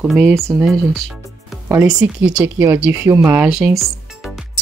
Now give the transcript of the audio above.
Começo, né, gente? Olha esse kit aqui, ó, de filmagens.